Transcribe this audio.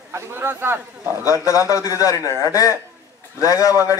గంట గంటకు దిగజారినాడు. అంటే దైగా మంగడి.